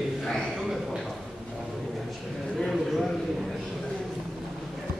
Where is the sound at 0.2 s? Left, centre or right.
Centre.